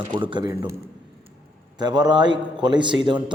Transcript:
கொடுக்க வேண்டும். தவறாய் கொலை செய்தவன்.